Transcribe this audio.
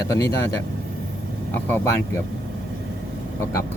แต่ตอนนี้น่าจะ เอาเข้าบ้านเกือบ เอากลับ